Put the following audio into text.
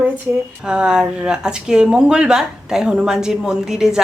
রয়েছে। আর আজকে মঙ্গলবার, তাই হনুমানজির মন্দিরে।